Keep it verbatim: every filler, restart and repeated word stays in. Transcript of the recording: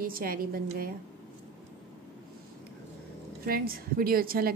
ये चेरी बन गया। फ्रेंड्स, वीडियो अच्छा लगा।